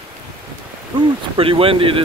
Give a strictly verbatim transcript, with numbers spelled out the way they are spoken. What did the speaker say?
Ooh, it's pretty windy today.